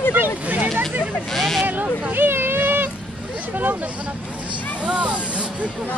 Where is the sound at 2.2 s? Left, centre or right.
Right.